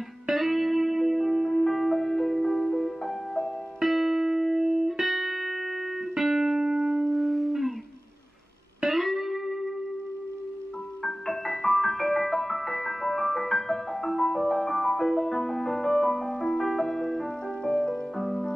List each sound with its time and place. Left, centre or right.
0.3 s music: centre
3.8 s music: centre
8.8 s music: centre
11.1 s music: centre
16.3 s music: centre
16.6 s music: centre
17.6 s music: left
18.1 s music: centre